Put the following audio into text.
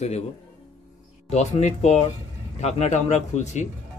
দেব। 10 minute পর ঢাকনাটা আমরা খুলছি।